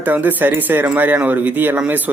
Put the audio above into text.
வந்து சரி செய்யற மாதிரியான ஒரு விதி எல்லாமே.